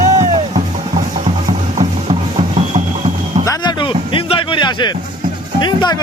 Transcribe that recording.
জান, একটু এনজয় করে আসেন, এনজয়।